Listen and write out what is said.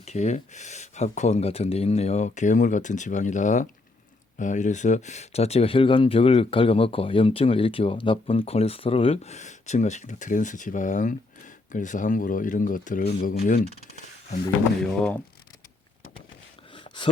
이렇게 팝콘 같은 데 있네요. 괴물 같은 지방이다. 이래서 자체가 혈관벽을 갉아먹고 염증을 일으키고 나쁜 콜레스테롤을 증가시킨다. 트랜스 지방. 그래서 함부로 이런 것들을 먹으면 안 되겠네요.